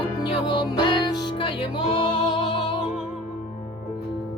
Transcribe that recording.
Нього мешкаємо.